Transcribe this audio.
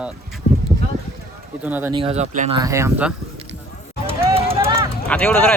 इथून आता निघायचा प्लॅन आहे आमचा. आता एवढंच राहिलं.